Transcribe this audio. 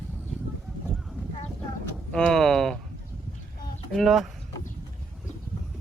어. 일로 와.